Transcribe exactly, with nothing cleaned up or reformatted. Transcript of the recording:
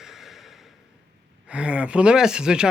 Е, Продавець, звичайно.